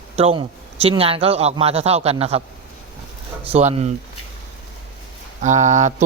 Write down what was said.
ตรงชิ้นงานก็ออกมาเท่าๆกันนะครับ ส่วน